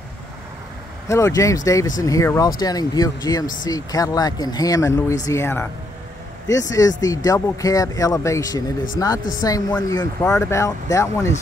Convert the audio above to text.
Hello, James Davison here, Ross Downing Buick GMC Cadillac in Hammond, Louisiana. This is the double cab Elevation. It is not the same one you inquired about. That one is